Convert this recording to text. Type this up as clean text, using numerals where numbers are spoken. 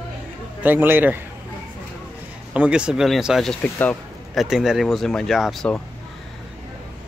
Thank me later. I'm a good civilian, so I just picked up. I think that it was in my job, so.